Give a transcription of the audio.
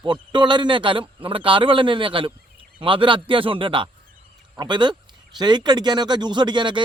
പൊട്ടുവെള്ളരിനേക്കാളും നമ്മുടെ കറി വെള്ളരിനേക്കാളും മധുരം അത്യാവശ്യം ഉണ്ട് കേട്ടാ. അപ്പോൾ ഇത് ഷേക്ക് അടിക്കാനൊക്കെ ജ്യൂസ് അടിക്കാനൊക്കെ.